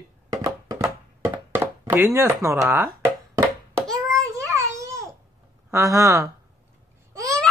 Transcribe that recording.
ఏం చేస్తున్నావురా? ఆహా.